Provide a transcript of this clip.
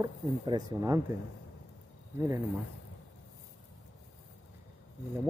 Impresionante. Miren nomás. Y le